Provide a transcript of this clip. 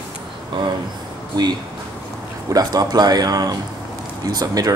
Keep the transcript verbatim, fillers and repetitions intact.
Um, we would have to apply um, use of measure.